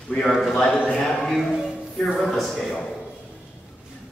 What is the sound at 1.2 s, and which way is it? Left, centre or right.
A man's voice, centre.